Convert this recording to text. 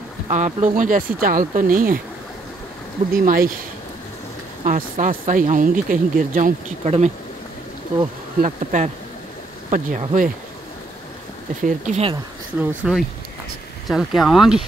आप लोगों जैसी चाल तो नहीं है बुढ़ी माई, आस्ता आस्ता ही आऊँगी, कहीं गिर जाऊँ चिकड़ में तो लत पैर भज्जा होए तो फिर की फ़ायदा। स्लो स्लो ही चल के आवांगी।